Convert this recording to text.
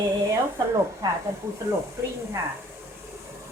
วสลบค่ะอาจารย์ปูสลบกลิ้งค่ะ